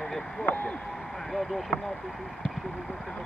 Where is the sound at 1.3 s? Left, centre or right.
Centre.